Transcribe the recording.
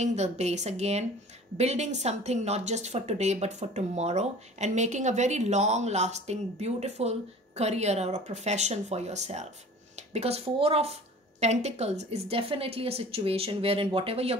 The base again, building something not just for today but for tomorrow, and making a very long lasting, beautiful career or a profession for yourself. Because Four of Pentacles is definitely a situation wherein whatever you're